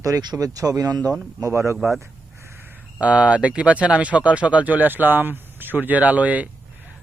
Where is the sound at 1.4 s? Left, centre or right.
Right.